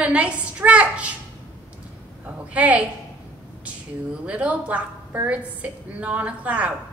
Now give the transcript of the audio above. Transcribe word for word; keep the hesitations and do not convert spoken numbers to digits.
A nice stretch. Okay, two little blackbirds sitting on a cloud.